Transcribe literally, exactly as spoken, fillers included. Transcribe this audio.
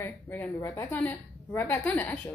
We're gonna be right back on it. Right back on it, actually.